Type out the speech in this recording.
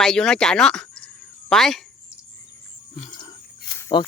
ไปอยู่เนาะจ้ะเนาะ ไป